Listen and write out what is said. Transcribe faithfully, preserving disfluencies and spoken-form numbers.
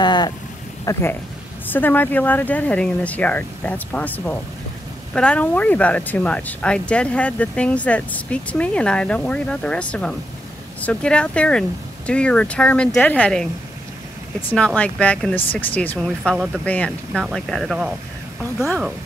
Uh, okay, so there might be a lot of deadheading in this yard. That's possible. But I don't worry about it too much. I deadhead the things that speak to me and I don't worry about the rest of them. So get out there and do your retirement deadheading. It's not like back in the sixties when we followed the band. Not like that at all. Although,